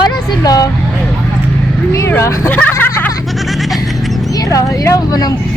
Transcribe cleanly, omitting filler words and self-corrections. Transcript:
Ano sila? Kira. Kira, ila mo ng.